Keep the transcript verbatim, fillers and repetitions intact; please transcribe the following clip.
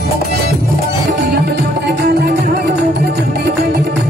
(no speech)